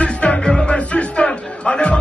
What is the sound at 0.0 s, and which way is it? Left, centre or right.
Music, left.